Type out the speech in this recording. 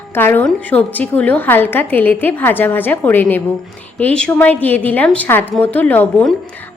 কারণ সবজিগুলো হালকা তেলেতে ভাজা ভাজা করে নেব। এই সময় দিয়ে দিলাম স্বাদ মতো লবণ।